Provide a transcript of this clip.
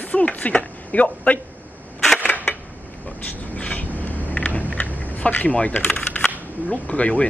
もついてない。いくよ。はい。さっきも開いたけど、ロックが弱え。